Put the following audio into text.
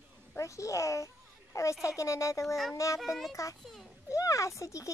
We're here. I was taking another little nap in the car. Yeah, I said you could.